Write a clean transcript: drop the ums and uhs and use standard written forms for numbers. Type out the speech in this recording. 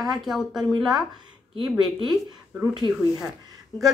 है, क्या उत्तर मिला कि बेटी रूठी हुई है।